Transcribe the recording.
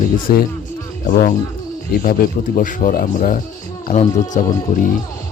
লেগেছে এবং এইভাবে প্রতি বছর আমরা আনন্দ উদযাপন করি।